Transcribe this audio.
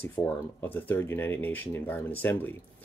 Forum of the Third United Nations Environment Assembly.